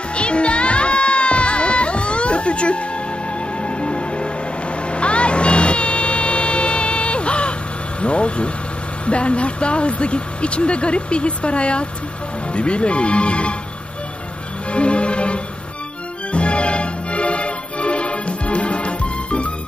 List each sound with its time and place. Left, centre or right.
0.1 s music: left
8.0 s vehicle: left
9.0 s speech: left
14.7 s music: left